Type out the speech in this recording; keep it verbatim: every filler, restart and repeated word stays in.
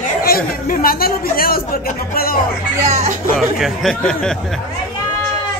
Ey, me, me mandan los videos porque no puedo. Ya. Okay.